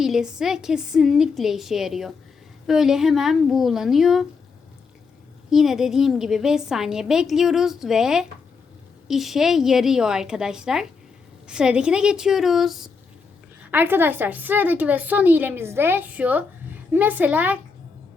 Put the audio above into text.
Hilesi kesinlikle işe yarıyor. Böyle hemen buğulanıyor. Yine dediğim gibi 5 saniye bekliyoruz ve işe yarıyor arkadaşlar. Sıradakine geçiyoruz. Arkadaşlar, sıradaki ve son hilemiz de şu. Mesela